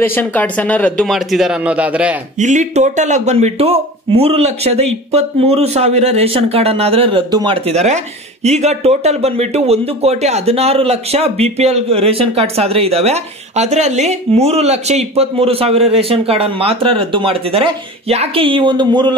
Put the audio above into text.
Ration cards ಅನ್ನ ರದ್ದು ಮಾಡ್ತಿದ್ದಾರೆ ಅನ್ನೋದಾದ್ರೆ, ಇಲ್ಲಿ ಟೋಟಲ್ ಆಗಿ ಬಂದ್ಬಿಟ್ಟು 3,23,000 ರೇಷನ್ ಕಾರ್ಡ್ ಅನ್ನಾದ್ರೆ ರದ್ದು ಮಾಡ್ತಿದ್ದಾರೆ. ಈಗ ಟೋಟಲ್ ಬಂದ್ಬಿಟ್ಟು 1,16,00,000 BPL ration cards ಆದ್ರೆ ಇದಾವೆ. ಅದರಲ್ಲಿ 3,23,000 ರೇಷನ್ ಕಾರ್ಡ್ ಅನ್ನು ಮಾತ್ರ ರದ್ದು ಮಾಡ್ತಿದ್ದಾರೆ. ಯಾಕೆ ಈ ಒಂದು 3